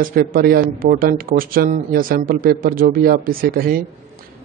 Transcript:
Paper या important question या sample paper, जो भी आप इसे कहें।